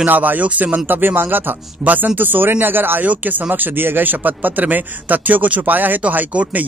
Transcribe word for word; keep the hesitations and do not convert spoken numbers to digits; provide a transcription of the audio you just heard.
चुनाव आयोग से मंतव्य मांगा था। बसंत सोरेन ने अगर आयोग के समक्ष दिए गए शपथ पत्र में तथ्यों को छुपाया है तो हाईकोर्ट ने।